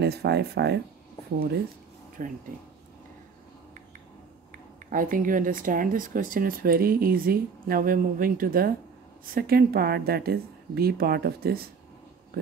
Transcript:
Is 5, 5, 4 is 20. I think you understand this question is very easy. Now we're moving to the second part, that is B part of this.